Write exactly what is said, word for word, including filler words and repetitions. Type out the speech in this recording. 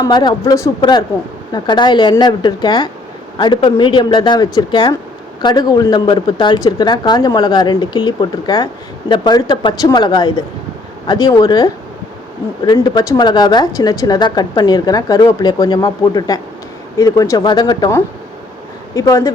மாதிரி அவ்வளோ சூப்பராக இருக்கும். நான் கடாயில் எண்ணெய் விட்டுருக்கேன். அடுப்பை மீடியமில் தான் வச்சுருக்கேன். கடுகு உளுந்தம்பருப்பு தாளிச்சிருக்கிறேன். காஞ்ச மிளகா ரெண்டு கிள்ளி போட்டிருக்கேன். இந்த பழுத்த பச்சை மிளகா இது, அதையும் ஒரு ரெண்டு பச்சை மிளகாவை சின்ன சின்னதாக கட் பண்ணியிருக்கிறேன். கருவேப்பிலையை கொஞ்சமாக போட்டுட்டேன். இது கொஞ்சம் வதங்கட்டும். இப்போ வந்து.